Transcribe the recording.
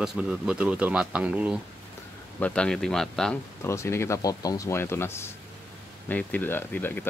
Harus betul-betul matang dulu. Batang itu matang, terus ini kita potong semuanya tunas. Ini tidak kita